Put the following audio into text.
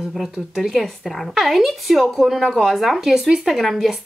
Soprattutto, il che è strano. Allora, inizio con una cosa che su Instagram vi è